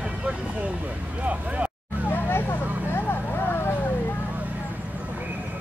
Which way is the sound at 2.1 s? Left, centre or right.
Left.